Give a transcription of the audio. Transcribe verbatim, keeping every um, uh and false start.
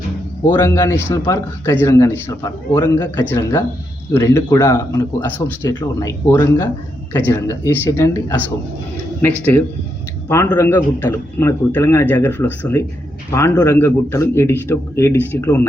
Orang National Park, Kaziranga National Park. Orang, Kaziranga ఇవి రెండు కూడా మనకు అసోం స్టేట్లో ఉన్నాయి. ఓరంగా, కజిరంగా ఏ స్టేట్ అండి? అసోం. నెక్స్ట్ పాండురంగ గుట్టలు మనకు తెలంగాణ జాగ్రఫీలో వస్తుంది. పాండురంగ గుట్టలు ఏ డిస్ట్రిక్ట్ ఏ డిస్టిక్లో ఉన్నాయి?